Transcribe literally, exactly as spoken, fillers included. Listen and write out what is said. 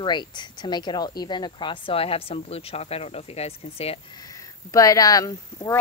Straight to make it all even across. So I have some blue chalk. I don't know if you guys can see it. But um, we're